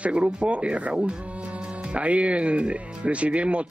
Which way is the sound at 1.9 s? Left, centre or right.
Right.